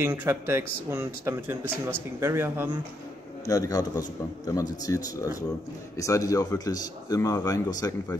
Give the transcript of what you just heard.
Gegen Trap Decks und damit wir ein bisschen was gegen Barrier haben. Ja, die Karte war super, wenn man sie zieht. Also ich side die auch wirklich immer rein, Go Second, weil